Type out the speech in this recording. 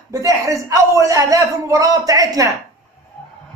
بتحرز أول أهداف المباراة بتاعتنا.